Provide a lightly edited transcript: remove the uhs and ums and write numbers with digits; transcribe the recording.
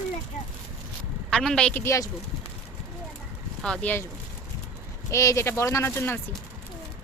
আরমান ভাইকে দিয়ে আসবো। হ্যাঁ, দিয়ে আসবো। এই যেটা বড় নানার জন্য আনছি।